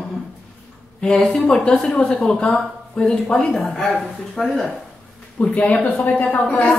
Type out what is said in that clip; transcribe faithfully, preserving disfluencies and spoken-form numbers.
É essa a importância de você colocar coisa de qualidade. É, tem que ser de qualidade. Porque aí a pessoa vai ter aquela Porque coisa.